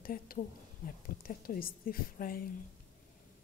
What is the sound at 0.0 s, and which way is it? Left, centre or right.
A woman's voice, left.